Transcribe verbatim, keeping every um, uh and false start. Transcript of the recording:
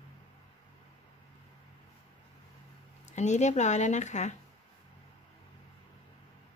อันนี้เรียบร้อยแล้วนะคะ